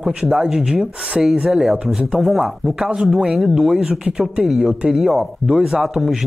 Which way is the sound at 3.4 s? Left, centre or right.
Centre.